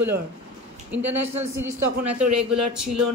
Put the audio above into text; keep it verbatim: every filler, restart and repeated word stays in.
International series তখন এত regular ছিল।